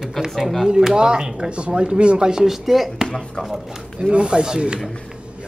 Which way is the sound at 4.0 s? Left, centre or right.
Right.